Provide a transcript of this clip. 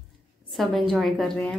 सब एंजॉय कर रहे हैं।